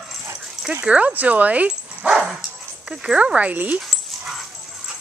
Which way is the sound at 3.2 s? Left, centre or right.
Right.